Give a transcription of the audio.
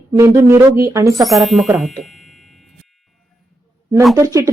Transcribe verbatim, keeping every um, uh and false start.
मेंदू निरोगी आणि सकारात्मक राहतो. नंतरची.